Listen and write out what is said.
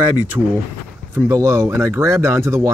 Grabby tool from below, and I grabbed onto the